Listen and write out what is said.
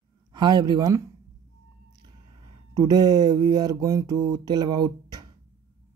Hi everyone, today we are going to tell about